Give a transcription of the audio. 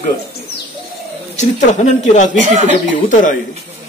चरित्र हनन की राजनीति पर जब ये उतर आए।